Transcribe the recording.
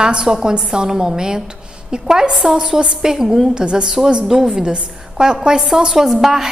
A sua condição no momento e quais são as suas perguntas, as suas dúvidas, quais são as suas barreiras.